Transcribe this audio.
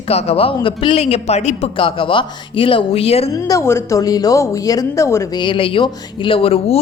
காகவா, உங்கள் பிள்ளைங்க படிப்புக்காகவா, இல்லை உயர்ந்த ஒரு தொழிலோ உயர்ந்த ஒரு வேலையோ இல்லை ஒரு